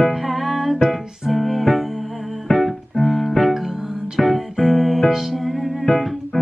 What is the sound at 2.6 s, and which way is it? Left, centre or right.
Keyboard, centre.